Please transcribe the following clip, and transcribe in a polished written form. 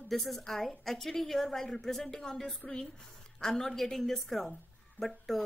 This is I. Actually here while representing on the screen, I'm not getting this crown, but